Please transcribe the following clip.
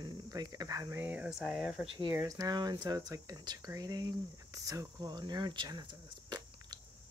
Like, I've had my Osiah for 2 years now, and so it's like integrating. It's so cool. Neurogenesis.